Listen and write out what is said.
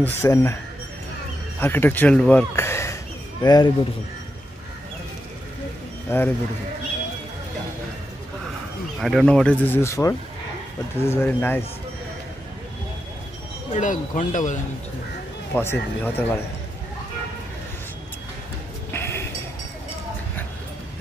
And architectural work, very beautiful, very beautiful. I don't know what is this used for, but this is very nice. এটা ঘন্টা বাজানো। Possibly হতে পারে।